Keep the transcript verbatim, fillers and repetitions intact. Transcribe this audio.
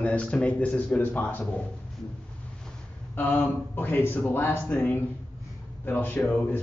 This to make this as good as possible. Um, okay, so the last thing that I'll show is